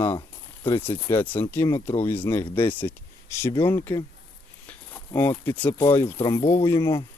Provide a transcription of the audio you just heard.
На 35 см, із них 10 щебенки. От, підсипаю, втрамбовуємо.